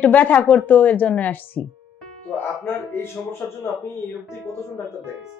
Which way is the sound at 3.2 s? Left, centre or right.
Centre.